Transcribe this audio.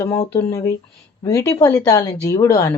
అవుతున్నవి. వీటి ఫలితాలను జీవుడు.